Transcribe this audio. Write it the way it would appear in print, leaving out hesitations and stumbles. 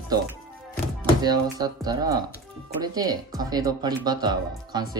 と混ぜ合わさったら、これでカフェドパリバターは完成。